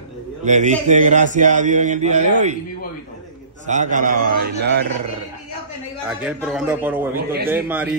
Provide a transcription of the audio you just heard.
¿Le diste gracias a Dios en el día de hoy? Sácala a bailar. Aquí el probando por los huevitos de María.